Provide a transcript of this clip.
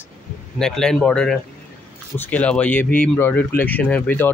Neckline border है। उसके अलावा ये भी एम्ब्रॉयडर्ड कलेक्शन है विद।